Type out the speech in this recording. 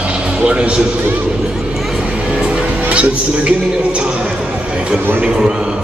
What is it with women? Since the beginning of time, they've been running around.